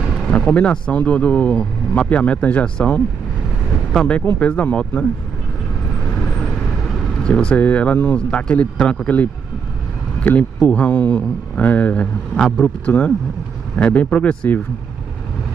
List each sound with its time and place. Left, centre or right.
0.3 s speech: centre
7.2 s speech: centre
10.6 s speech: centre